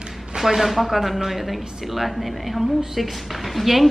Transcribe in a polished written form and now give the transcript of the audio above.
Koitan pakata noin jotenkin sillä, että ne ei mene ihan mussiksi.